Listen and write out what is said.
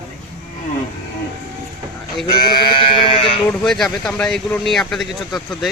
এই গরুগুলো কিন্তু কিছুক্ষণের মধ্যে লোড হয়ে যাবে, তো আমরা এগুলো নিয়ে আপনাদের কিছু তথ্য দেই।